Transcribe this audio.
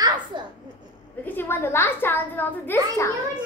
Awesome. Because she won the last challenge and also this challenge.